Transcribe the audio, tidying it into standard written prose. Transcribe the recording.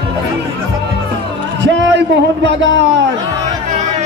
Joy Mohun Bagan.